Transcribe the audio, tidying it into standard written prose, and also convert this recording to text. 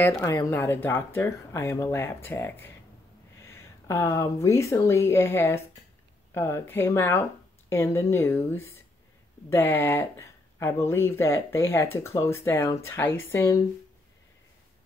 I am not a doctor. I am a lab tech. Recently, it has came out in the news that I believe that they had to close down Tyson.